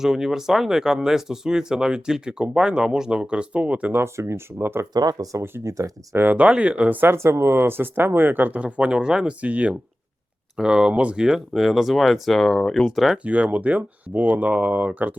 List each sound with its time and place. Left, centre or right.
0.0 s speech: centre; by 3.9 s right
4.2 s speech: right
4.5 s speech: right
5.6 s speech: right
6.3 s speech: right
6.9 s speech: right
7.2 s speech: right
8.5 s speech: right
9.4 s speech: right
10.6 s speech: centre
11.3 s speech: centre
13.2 s speech: right